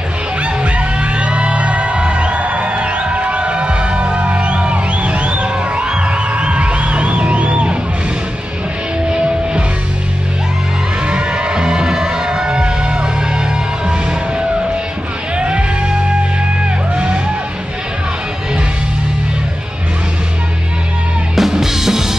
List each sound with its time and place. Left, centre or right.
0.4 s music: right
5.9 s music: right
9.1 s music: right
11.1 s music: right
15.3 s music: right
21.4 s music: centre